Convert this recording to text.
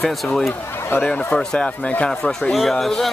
Defensively, there in the first half, man, kind of frustrate you guys.